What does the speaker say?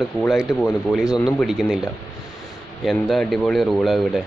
കൂളായിട്ട് പോകുന്നു, പോലീസൊന്നും പിടിക്കുന്നില്ല. എന്താ അടിപൊളി റൂളാണ് ഇവിടെ.